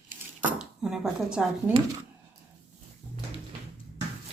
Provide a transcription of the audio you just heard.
ধনে পাতার চাটনি।